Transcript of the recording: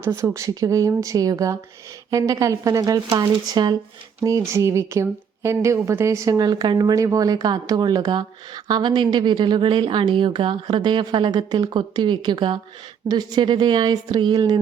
സൂക്ഷിക്കുകയും ചെയ്യുക. എന്റെ കൽപ്പനകൾ പാലിച്ചാൽ നീ ജീവിക്കും. എന്റെ ഉപദേശങ്ങൾ കൺമണി പോലെ കാത്തുകൊള്ളുക. അവ നിന്റെ വിരലുകളിൽ അണിയുക, ഹൃദയഫലകത്തിൽ കൊത്തിവെക്കുക. ദുശ്ചരിതയായ സ്ത്രീയിൽ നിന്ന്.